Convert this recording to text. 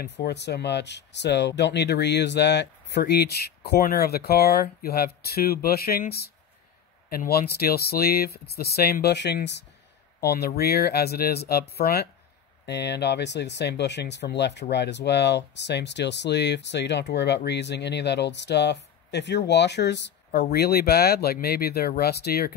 And forth so much, so don't need to reuse that. For each corner of the car, you'll have two bushings and one steel sleeve. It's the same bushings on the rear as it is up front, and obviously the same bushings from left to right as well. Same steel sleeve, so you don't have to worry about reusing any of that old stuff. If your washers are really bad, like maybe they're rusty or